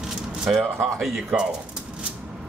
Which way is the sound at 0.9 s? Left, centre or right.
Centre.